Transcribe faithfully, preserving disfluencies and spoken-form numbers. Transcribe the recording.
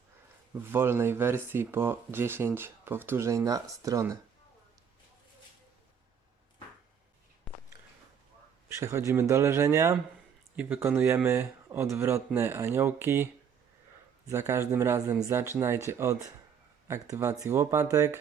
W wolnej wersji po dziesięć powtórzeń na stronę. Przechodzimy do leżenia i wykonujemy odwrotne aniołki. Za każdym razem zaczynajcie od aktywacji łopatek.